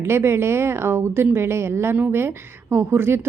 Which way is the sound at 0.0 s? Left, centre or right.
Right.